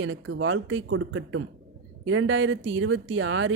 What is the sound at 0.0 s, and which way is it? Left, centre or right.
Speech, right.